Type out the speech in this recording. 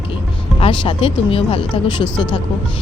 আর সাথে তুমিও ভালো থাকো, সুস্থ থাকো।